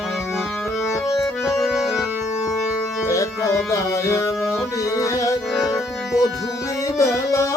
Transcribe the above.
একদা এমনই এক গধূলি বেলা।